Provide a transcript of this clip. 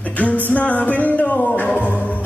Against my window.